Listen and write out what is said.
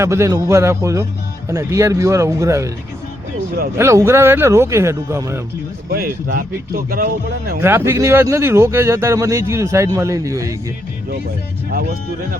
બધાને ઊભા રાખો છો અને ટીઆરબી વાળા ઉઘરાવે છે. એટલે ઉઘરાવે એટલે રોકે છે ટૂંકામાં એમ. ભાઈ, ટ્રાફિક તો કરાવવો પડે ને. ટ્રાફિકની વાત નથી, રોકે છે. અત્યારે મને એ જ કીધું, સાઈડમાં લઈ લ્યો એ કે. જો ભાઈ, આ વસ્તુ રે ને.